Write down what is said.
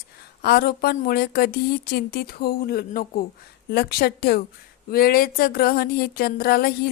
आरोपांमुळे कधीही चिंतित होऊ नको. लक्षात ठेव, वेळेचं ग्रहण हे चंद्रालाही.